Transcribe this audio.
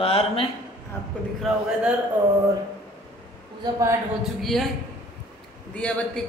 बाहर में आपको दिख रहा होगा इधर, और पूजा पाठ हो चुकी है, दिया बत्ती।